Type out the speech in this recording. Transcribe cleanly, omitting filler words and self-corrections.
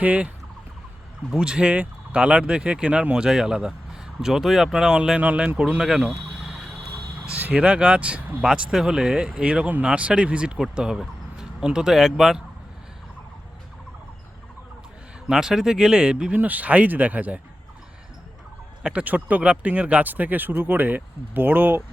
বুঝে কালার দেখে কেনার মজাই আলাদা। যতই আপনারা অনলাইন করুন না কেন, সেরা গাছ বাঁচতে হলে এই রকম নার্সারি ভিজিট করতে হবে অন্তত একবার। নার্সারিতে গেলে বিভিন্ন সাইজ দেখা যায়, একটা ছোট্ট গ্রাফটিংয়ের গাছ থেকে শুরু করে বড়।